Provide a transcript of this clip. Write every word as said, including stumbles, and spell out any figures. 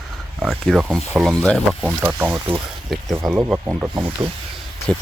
কীরকম ফলন দেয় বা কোনটা টমেটো দেখতে ভালো বা কোনটা টমেটো খেতে।